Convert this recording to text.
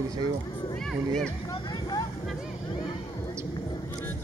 Seguimos. Uli.